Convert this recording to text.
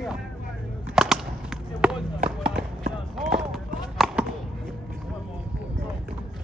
It was though.